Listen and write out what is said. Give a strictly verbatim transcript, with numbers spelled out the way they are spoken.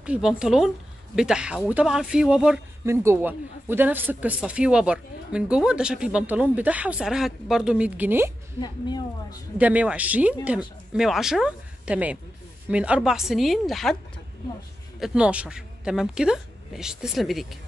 البنطلون بتاعها، وطبعا في وبر من جوه، وده نفس القصة في وبر من جوه. ده شكل البنطلون بتاعها، وسعرها برضو مية جنيه. لا مية وعشرين. ده مية وعشرين، تم... مية وعشرة، تمام. من أربع سنين لحد اتناشر. تمام كده، ماشي، تسلم ايديك.